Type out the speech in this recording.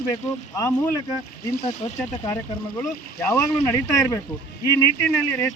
ಬೇಕು. ಆ ಮೂಲಕ ಇಂಥ ಸ್ವಚ್ಛತಾ ಕಾರ್ಯಕ್ರಮಗಳು ಯಾವಾಗಲೂ ನಡೀತಾ ಇರಬೇಕು. ಈ ನಿಟ್ಟಿನಲ್ಲಿ.